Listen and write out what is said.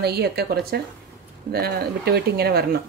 നെയ്യൊക്കെ കുറച്ച് വിട്ട് വിട്ട് ഇങ്ങനെ വരണം.